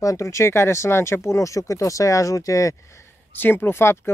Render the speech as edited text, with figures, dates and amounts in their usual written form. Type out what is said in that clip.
Pentru cei care sunt la început, nu știu cât o să-i ajute simplu fapt că